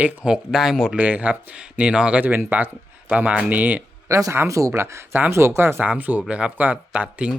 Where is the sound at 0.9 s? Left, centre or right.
Right.